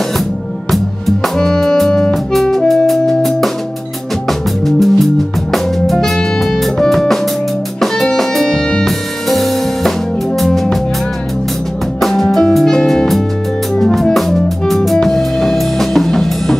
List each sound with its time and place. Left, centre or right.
0.7 s music: centre
12.0 s music: centre